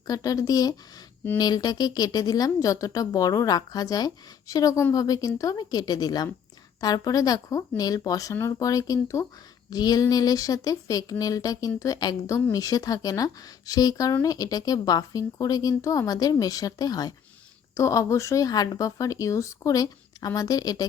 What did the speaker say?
কাটার দিয়ে নেলটাকে কেটে দিলাম, যতটা বড় রাখা যায় সেরকমভাবে কিন্তু আমি কেটে দিলাম। তারপরে দেখো নেল বসানোর পরে কিন্তু রিয়েল নেলের সাথে ফেক নেলটা কিন্তু একদম মিশে থাকে না, সেই কারণে এটাকে বাফিং করে কিন্তু আমাদের মেশাতে হয়। তো অবশ্যই hard buffer use করে আমাদের এটা।